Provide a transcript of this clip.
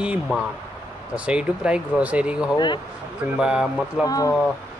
Mart. ତ ସେଇଠୁ ପ୍ରାୟ ଗ୍ରୋସରୀ ହଉ କିମ୍ବା ମତଲବ।